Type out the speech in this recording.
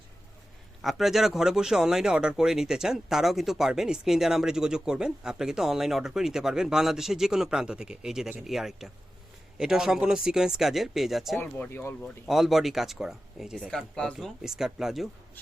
আপনারা যারা ঘরে বসে অনলাইনে অর্ডার করে নিতে চান তারাও কিন্তু পারবেন। স্ক্রিন দেওয়া নাম্বারে যোগাযোগ করবেন, আপনারা কিন্তু অনলাইনে অর্ডার করে নিতে পারবেন বাংলাদেশের যে কোনো প্রান্ত থেকে। এই যে দেখেন এই আরেকটা, এটা সম্পূর্ণ সিকোয়েন্স কাজের পেয়ে যাচ্ছেন, all body, all body, all body কাজ করা। এই যে দেখেন skirt palazzo.